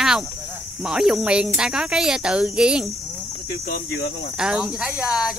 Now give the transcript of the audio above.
Không, mỗi vùng miền người ta có cái từ riêng. Nó kêu cơm dừa không à? Ừ. Còn chị thấy.